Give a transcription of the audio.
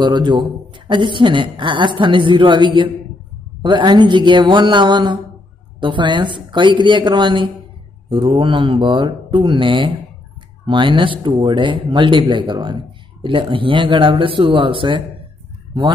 કરો. જો આ જે છે ને, આ સ્થાને 0 આવી ગયો. હવે આની જગ્યાએ 1 લાવવાનો. તો ફ્રેન્ડ્સ, કઈ ક્રિયા કરવાની? રો નંબર 2ને -2 વડે મલ્ટીપ્લાય કરવાની. એટલે અહીંયા આગળ આપણે શું આવશે?